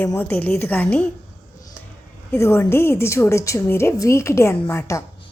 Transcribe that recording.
ఏమో తెలియదు కానీ ఇదిగోండి, ఇది చూడొచ్చు మీరే, వీక్ డే అన్నమాట.